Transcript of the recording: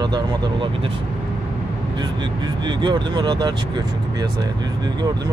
Radar madar olabilir. Düzlüğü gördü mü radar çıkıyor çünkü piyasaya. Düzlüğü gördü mü.